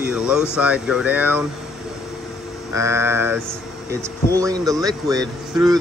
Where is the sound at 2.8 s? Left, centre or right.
Centre.